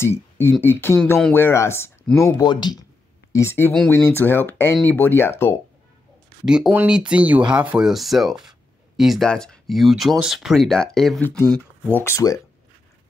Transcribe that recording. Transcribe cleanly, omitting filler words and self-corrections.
In a kingdom whereas nobody is even willing to help anybody at all. The only thing you have for yourself is that you just pray that everything works well.